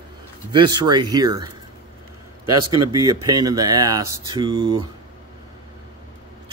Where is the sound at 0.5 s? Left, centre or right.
Centre.